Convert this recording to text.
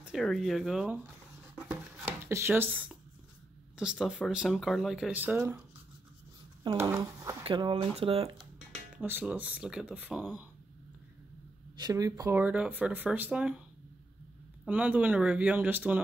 There you go. It's just the stuff for the SIM card, like I said. I don't want to get all into that. Let's look at the phone. Should we pour it up for the first time? I'm not doing a review, I'm just doing an